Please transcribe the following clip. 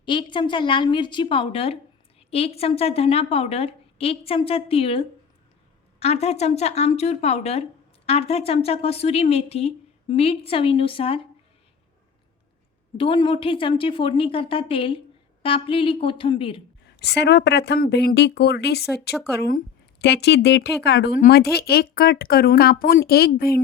1 चमचा लाल मिरची पावडर, 1 चमचा धना पावडर, 1 चमचा तीळ, अर्धा चमचा आमचूर पावडर, अर्धा चमचा कसुरी मेथी, मीठ चवीनुसार, 2 मोठे चमचे फोडणीकरता तेल, कापलेली कोथिंबीर. सर्वप्रथम भेंडी कोरडी स्वच्छ करून त्याची देठे काढून मध्ये एक कट करून कापून एक भेंडी.